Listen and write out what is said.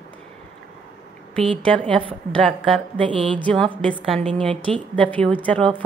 Peter F. Drucker, The Age of Discontinuity, The Future of